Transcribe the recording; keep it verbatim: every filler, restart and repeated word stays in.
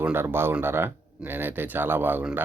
ఉండారు? బాగుండారా? నేనైతే చాలా బాగుండా.